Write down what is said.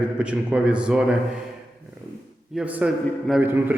Відпочинкові зони. Є все, і навіть внутрішні.